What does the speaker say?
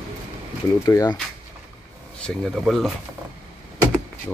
Mobil utuh ya. Sengnya double.